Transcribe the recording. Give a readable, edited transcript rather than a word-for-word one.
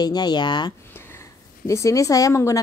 ya. Di sini saya menggunakan